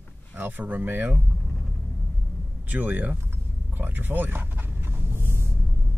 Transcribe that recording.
Alfa Romeo Giulia Quadrifoglio.